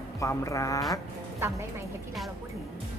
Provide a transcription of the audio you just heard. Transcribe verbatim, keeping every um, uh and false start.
ความรัก จำได้ไหมเทปที่แล้วเราพูดถึง